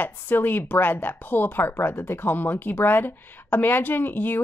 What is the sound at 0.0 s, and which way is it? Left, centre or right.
Speech, left.